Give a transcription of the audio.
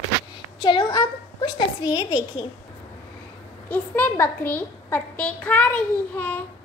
चलो अब कुछ तस्वीरें देखें। इसमें बकरी पत्ते खा रही है।